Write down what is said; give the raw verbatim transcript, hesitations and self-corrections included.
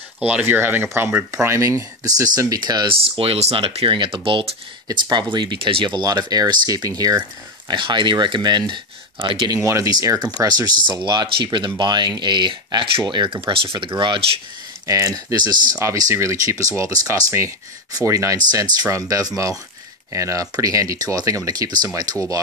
A lot of you are having a problem with priming the system because oil is not appearing at the bolt. It's probably because you have a lot of air escaping here. I highly recommend uh, getting one of these air compressors. It's a lot cheaper than buying a actual air compressor for the garage. And this is obviously really cheap as well. This cost me forty-nine cents from Bevmo, and a pretty handy tool. I think I'm gonna keep this in my toolbox.